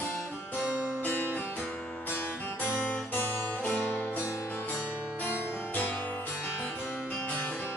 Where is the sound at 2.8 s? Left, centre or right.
Left.